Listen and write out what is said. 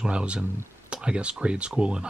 When I was in, I guess, grade school and